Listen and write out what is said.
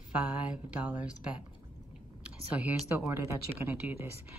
$5 back. So here's the order that you're gonna do this.